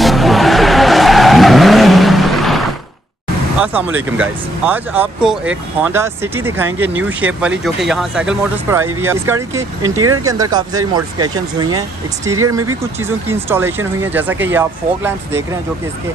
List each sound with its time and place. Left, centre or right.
0.0 s vehicle: centre
4.2 s speech: centre
9.9 s speech: right
10.2 s speech: centre
12.3 s speech: right
13.3 s speech: centre